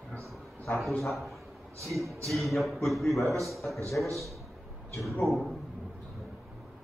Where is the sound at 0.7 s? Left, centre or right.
Centre.